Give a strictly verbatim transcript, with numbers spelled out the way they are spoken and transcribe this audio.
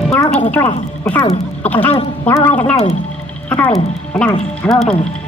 Our old people taught us a song that contains the old ways of knowing, upholding the balance of all things.